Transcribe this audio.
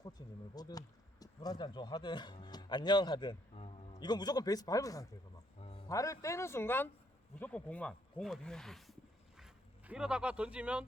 코치님을 보든 물 한 잔 줘 하든 안녕 하든 이건 무조건 베이스 밟은 상태에서만 발을 떼는 순간 무조건 공만 공 어디 있는지 이러다가 던지면.